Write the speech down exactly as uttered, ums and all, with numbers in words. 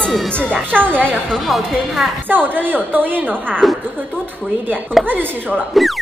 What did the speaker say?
紧致感，上脸也很好推开。像我这里有痘印的话，我就会多涂一点，很快就吸收了。